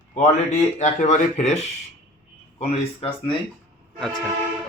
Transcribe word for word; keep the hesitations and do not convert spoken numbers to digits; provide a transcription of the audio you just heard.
Quality একেবারে fresh, কোনো scratch নেই। আচ্ছা।